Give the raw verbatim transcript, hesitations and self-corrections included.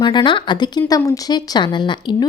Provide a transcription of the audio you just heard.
ಮಾಡೋಣ. ಅದಕ್ಕಿಂತ ಮುಂಚೆ ಚಾನಲ್ನ ಇನ್ನೂ